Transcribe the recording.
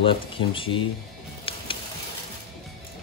Left kimchi.